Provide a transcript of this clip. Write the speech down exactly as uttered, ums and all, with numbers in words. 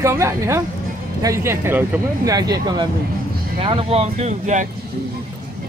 Come at me, huh? No, you can't. No, come at me. No, you can't come at me. Man, I'm the wrong dude, Jack.